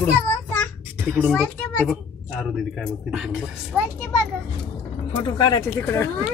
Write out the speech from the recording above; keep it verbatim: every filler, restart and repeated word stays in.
तिकडून बघ, हे बघ आरू दीदी काय बघते तिकडून बघ. फोटो काढायचे तिकडं.